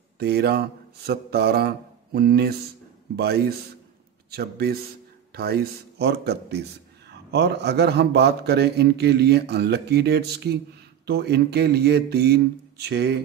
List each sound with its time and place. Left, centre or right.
0.2 s a man's voice: right